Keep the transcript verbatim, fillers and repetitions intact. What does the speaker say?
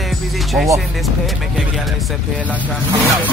Busy chasing this pay, make a girl disappear like I'm.